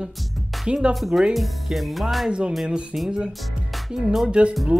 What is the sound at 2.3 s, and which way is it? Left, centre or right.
Speech, right.